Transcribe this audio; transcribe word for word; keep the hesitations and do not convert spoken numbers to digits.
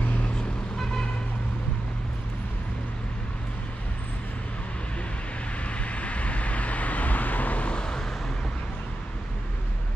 (no speech)